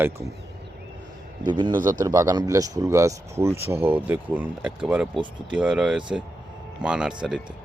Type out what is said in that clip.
আলাইকুম। বিভিন্ন জাতের বাগান বিলাস ফুল গাছ ফুল সহ দেখুন একেবারে প্রস্তুতি হয়ে রয়েছে মা নার্সারিতে।